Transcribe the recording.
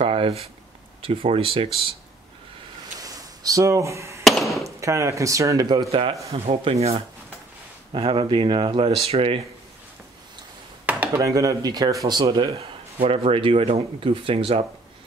246. So, kind of concerned about that. I'm hoping I haven't been led astray. But I'm going to be careful so that whatever I do, I don't goof things up.